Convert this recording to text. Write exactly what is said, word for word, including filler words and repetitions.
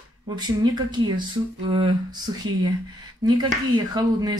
В общем, никакие су- э, сухие, никакие холодные.